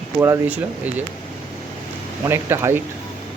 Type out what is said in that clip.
ফোয়ারা দিয়েছিল, এই যে অনেকটা হাইট।